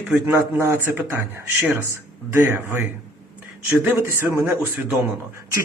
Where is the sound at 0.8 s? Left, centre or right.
Right.